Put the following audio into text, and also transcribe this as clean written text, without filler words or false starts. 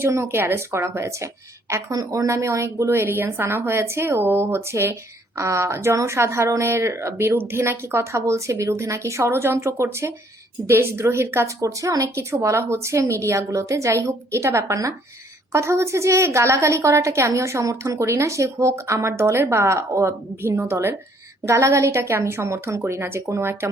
জন্য ওকে অ্যারেস্ট করা হয়েছে। এখন ওর নামে অনেকগুলো এলিগেন্স আনা হয়েছে। ও হচ্ছে জনসাধারণের বিরুদ্ধে নাকি কথা বলছে, বিরুদ্ধে নাকি ষড়যন্ত্র করছে, দেশদ্রোহীর কাজ করছে, অনেক কিছু বলা হচ্ছে মিডিয়াগুলোতে। যাই হোক, এটা ব্যাপার না। কথা হচ্ছে যে গালাগালি করাটাকে আমিও সমর্থন করি না, সে হোক আমার দলের বা ভিন্ন দলের, গালাগালিটাকে আমি সমর্থন করি না যে কোনো একটা।